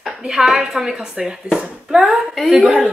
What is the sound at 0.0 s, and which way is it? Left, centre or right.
Speech, centre.